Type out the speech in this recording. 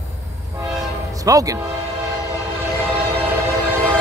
Smoking.